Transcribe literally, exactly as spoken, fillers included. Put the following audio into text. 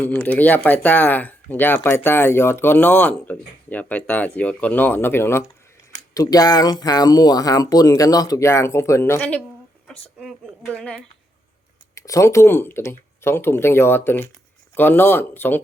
อืมตัวก็ยาปลายตายาปลายตาหยอดก่อนนอนตัวนี้ยาปลายตาสิหยอดก่อนนอนเนาะพี่น้องเนาะ ทุกอย่างหามมั่วหามปุ่นกันเนาะทุกอย่างของเพิ่นเนาะ อันนี้ เบิ่งได้ สองทุ่มตัวนี้สองทุ่มจังหยอดตัวนี้ ก่อนนอนสอง